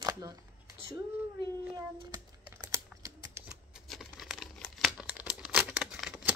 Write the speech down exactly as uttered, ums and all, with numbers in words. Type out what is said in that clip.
รสทุเรียน